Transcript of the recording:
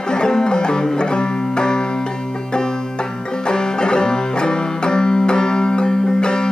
(no speech)